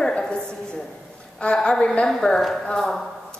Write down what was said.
Of the season. I remember.